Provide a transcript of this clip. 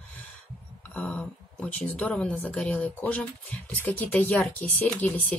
Очень здорово на загорелой коже. То есть какие-то яркие серьги или серьги.